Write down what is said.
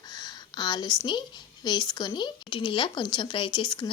ఆలూస్ని వేసుకొని వీటిని ఇలా కొంచెం ఫ్రై చేసుకున్న.